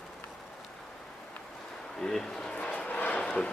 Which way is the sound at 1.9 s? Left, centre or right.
Centre.